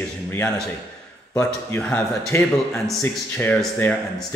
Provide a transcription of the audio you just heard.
In reality. But you have a table and 6 chairs there and